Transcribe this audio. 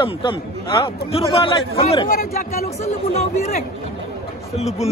Tam ah juru ba laaj xam nga ne. War a jàkkaarloog sëll bu ndaw bii rek. Sëll bu.